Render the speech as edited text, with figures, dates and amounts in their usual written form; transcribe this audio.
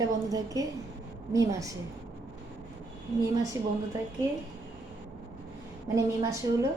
বন্ধ থাকে মে মাসে। মে মাসে বন্ধ থাকে, মানে মে মাসে হলো।